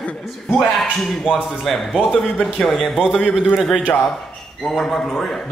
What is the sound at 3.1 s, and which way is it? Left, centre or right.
Speech, centre.